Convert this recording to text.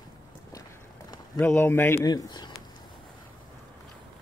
Real low maintenance.